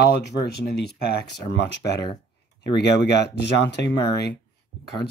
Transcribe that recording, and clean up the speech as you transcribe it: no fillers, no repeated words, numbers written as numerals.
College version of these packs are much better. Here we go. We got DeJounte Murray. Cards.